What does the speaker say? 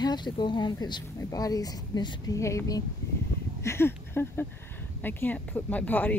I have to go home because my body's misbehaving. I can't put my body.